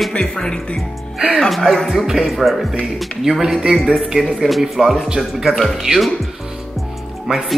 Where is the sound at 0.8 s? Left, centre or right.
Centre.